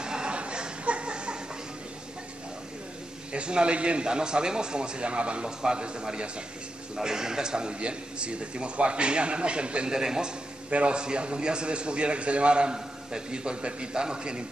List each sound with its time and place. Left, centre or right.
0.0 s chuckle: right
3.3 s a man's voice: right
9.8 s a man's voice: centre
10.7 s a man's voice: right